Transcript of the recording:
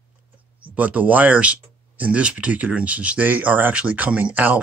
But the wires in this particular instance, they are actually coming out.